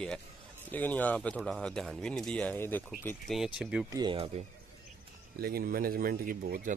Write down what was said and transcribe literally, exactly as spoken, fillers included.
है, लेकिन यहाँ पे थोड़ा ध्यान भी नहीं दिया है। ये देखो कितनी अच्छी ब्यूटी है यहाँ पे, लेकिन मैनेजमेंट की बहुत ज़्यादा।